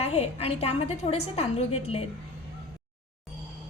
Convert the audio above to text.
आहे आणि त्यामध्ये थोडेसे तांदूळ घेतले.